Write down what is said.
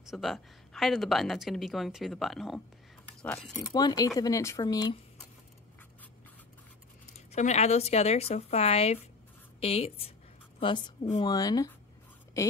So the height of the button that's going to be going through the buttonhole. So that would be 1/8 of an inch for me. So I'm going to add those together. So 5/8 plus 1/8.